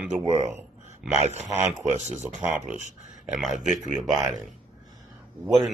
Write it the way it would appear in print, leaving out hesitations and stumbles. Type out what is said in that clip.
The world. My conquest is accomplished and my victory abiding. What an